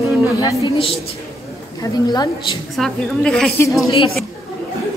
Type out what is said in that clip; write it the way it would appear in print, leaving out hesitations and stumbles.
We have finished having lunch. सकेको पनि देखाइदिनु।